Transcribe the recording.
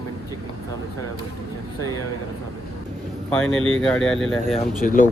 Checking चालू आहे सगळ्या गोष्टीच्या, सह्या वगैरे चालू आहे. फायनली गाडी आलेली आहे आमची.